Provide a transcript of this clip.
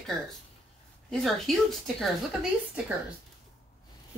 Stickers. These are huge stickers. Look at these stickers.